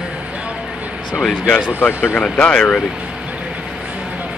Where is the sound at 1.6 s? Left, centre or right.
Left.